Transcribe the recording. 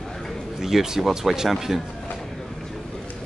The UFC welterweight champion.